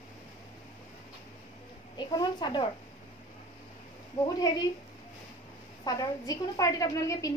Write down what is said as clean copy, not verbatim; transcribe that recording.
এইখন হ'ল চাদৰ, বহুত হেভি চাদৰ, যিকোনো পাৰ্টিত আপোনালোকে পিন্ধি।